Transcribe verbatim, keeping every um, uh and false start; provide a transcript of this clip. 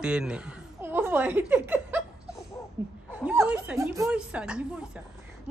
තියෙන්නේ. Не бойся, не бойся, не бойся.